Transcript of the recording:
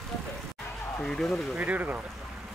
Video എടുക്കണം.